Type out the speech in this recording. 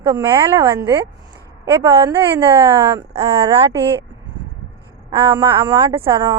மேலே வந்து இப்போ வந்து இந்த ராட்டி மாட்டு சாணம்.